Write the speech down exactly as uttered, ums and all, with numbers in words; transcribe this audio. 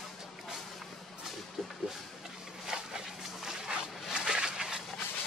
ទៅចេះផ្ទះ។